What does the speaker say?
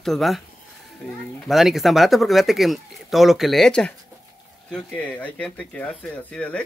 Va. Sí. Va, Dani, que están baratos porque fíjate que todo lo que le echa. Creo que hay gente que hace así de